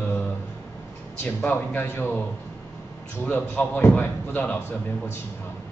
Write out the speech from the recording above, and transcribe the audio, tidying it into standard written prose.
简报应该就除了 PowerPoint 以外，不知道老师有没有用过其他？